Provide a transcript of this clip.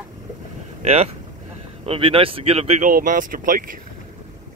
Yeah? It would be nice to get a big old master pike.